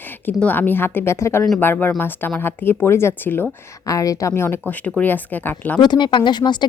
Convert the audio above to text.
কিন্তু আমি হাতে ব্যথার কারণে বারবার মাছটা আমার হাত থেকে পড়ে যাচ্ছিল। আর এটা আমি অনেক কষ্ট করে আজকে কাটলাম। প্রথমে পাঙ্গাস মাছটা।